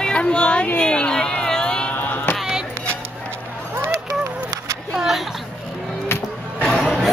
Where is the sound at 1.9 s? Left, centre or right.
Left.